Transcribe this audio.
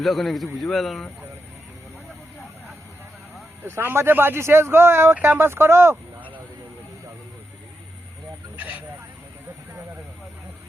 ওখানে কিছু বুঝে পেলাম না। সাম্বাজে বাজি শেষ গো, এবার ক্যাম্পাস করো।